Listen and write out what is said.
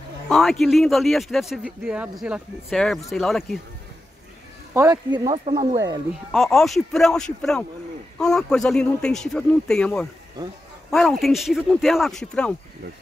Ai, que lindo ali, acho que deve ser veado, sei lá, cervo, sei lá, olha aqui. Olha aqui, mostra pra Manuele. Ó, ó o chifrão, ó o chifrão. Olha lá, coisa linda, não tem chifre, outro não tem, amor. Hã? Olha lá, um tem chifre, outro não tem, olha lá o chifrão.